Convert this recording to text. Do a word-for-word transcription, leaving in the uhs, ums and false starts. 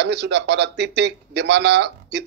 Kami sudah pada titik di mana kita